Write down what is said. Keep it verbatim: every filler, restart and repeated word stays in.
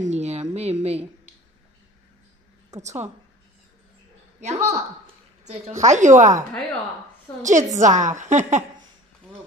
你妹妹，不错。然后，最终还有啊，还有戒指啊。不。